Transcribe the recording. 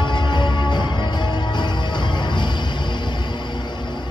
(no speech)